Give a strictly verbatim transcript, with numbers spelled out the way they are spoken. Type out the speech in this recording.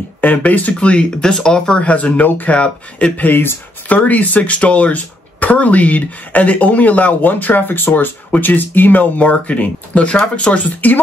And basically, this offer has a no cap. It pays thirty-six dollars per lead, and they only allow one traffic source, which is email marketing. The traffic source with email